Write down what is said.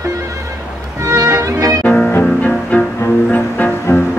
(no speech)